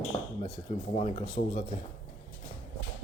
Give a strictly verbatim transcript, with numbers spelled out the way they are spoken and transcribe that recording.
Ми се тут помаленьку совзати.